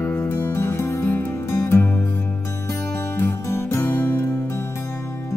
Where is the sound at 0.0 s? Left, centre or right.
Left.